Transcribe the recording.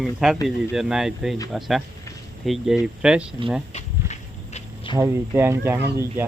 થતી હતી તો નાહી ધોઈને પાછા થઈ ગઈ ફ્રેશ અને આવી ત્યાં ત્યાં મળી ગયા.